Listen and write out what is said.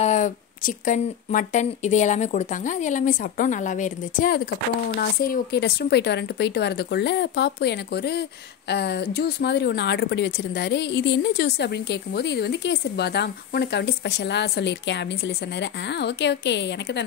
Chicken, mutton இது எல்லாமே கொடுத்தாங்க. அது எல்லாமே சாப்பிட்டோம், நல்லாவே இருந்துச்சு. அதுக்கப்புறம் நான் சரி okay rest room போயிட்டு வரேன்ட்டு போயிட்டு வரதுக்குள்ளே பாப்பு எனக்கு ஒரு ஜூஸ் மாதிரி ஒன்று ஆர்டர் பண்ணி வச்சுருந்தாரு. இது என்ன ஜூஸ் அப்படின்னு கேட்கும்போது, இது வந்து கேசர் பாதாம், உனக்கு அப்படி ஸ்பெஷலாக சொல்லியிருக்கேன் அப்படின்னு சொல்லி சொன்னார். ஓகே ஓகே எனக்கு தான்.